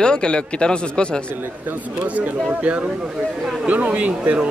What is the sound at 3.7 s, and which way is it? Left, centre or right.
Speech, right.